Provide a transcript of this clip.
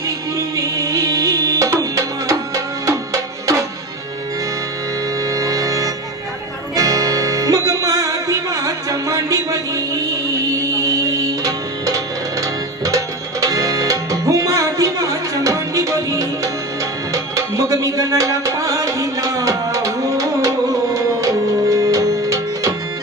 गुरुवे नमः. मग महादेवाच्या मांडीवरी, हो महादेवाच्या मांडीवरी, मग मी गणाला पाहिला हो.